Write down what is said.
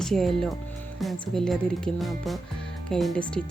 ആയല്ലോ, സുഖമില്ലാതിരിക്കുന്നു. അപ്പോൾ കൈയിന്റെ സ്റ്റിച്ച്.